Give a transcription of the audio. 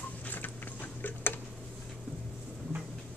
(no speech)